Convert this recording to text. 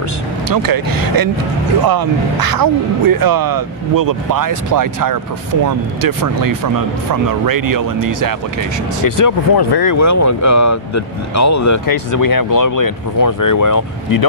Okay, and how will the bias ply tire perform differently from the radial in these applications? It still performs very well. All of the cases that we have globally, it performs very well.